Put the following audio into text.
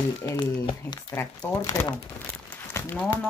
el extractor, pero no.